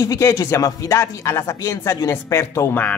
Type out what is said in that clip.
Ci siamo affidati alla sapienza di un esperto umano.